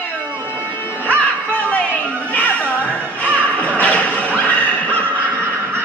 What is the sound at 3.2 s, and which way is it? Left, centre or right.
Whip, left.